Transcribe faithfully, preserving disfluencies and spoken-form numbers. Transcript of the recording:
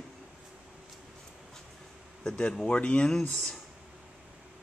The Deadwardians.